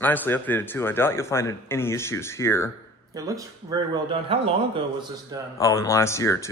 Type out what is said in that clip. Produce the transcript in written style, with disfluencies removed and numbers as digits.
Nicely updated too. I doubt you'll find any issues here. It looks very well done. How long ago was this done? Oh, in the last year or two.